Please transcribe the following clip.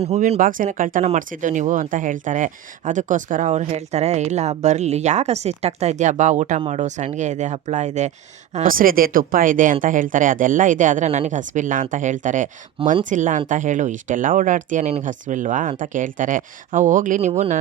ಹೂವಿನ ಬಾಕ್ಸ್ ಏನೋ ಕಳ್ತನ ಮಾಡಿಸಿದ್ದು ನೀವು ಅಂತ ಹೇಳ್ತಾರೆ. ಅದಕ್ಕೋಸ್ಕರ ಅವ್ರು ಹೇಳ್ತಾರೆ, ಇಲ್ಲ ಬರಲಿ, ಯಾಕೆ ಸಿಟ್ಟಾಗ್ತಾ ಇದೆಯಾ, ಬಾ ಊಟ ಮಾಡು, ಸಂಡಿಗೆ ಇದೆ, ಹಪ್ಪಳ ಇದೆ, ಮೊಸರಿದೆ, ತುಪ್ಪ ಇದೆ ಅಂತ ಹೇಳ್ತಾರೆ. ಅದೆಲ್ಲ ಇದೆ, ಆದರೆ ನನಗೆ ಹಸಿವಿಲ್ಲ ಅಂತ ಹೇಳ್ತಾರೆ. ಮನಸ್ಸಿಲ್ಲ ಅಂತ ಹೇಳು, ಇಷ್ಟೆಲ್ಲ ಓಡಾಡ್ತೀಯ, ನಿನಗೆ ಹಸಿವಿಲ್ವಾ ಅಂತ ಕೇಳ್ತಾರೆ. ಹೋಗಲಿ ನೀವು.